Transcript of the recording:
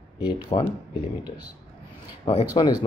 81 millimeters. Now x1 is